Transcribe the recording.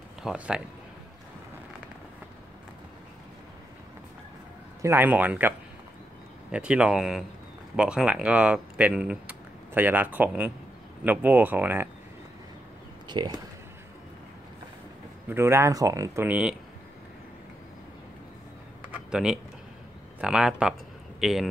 ถอดใส่ ที่ลายหมอนกับ ที่รองเบาะข้างหลังก็เป็นสัญลักษณ์ของ Novo เขานะฮะ โอเค มาดูด้านของตัวนี้ ตัวนี้ สามารถปรับเอน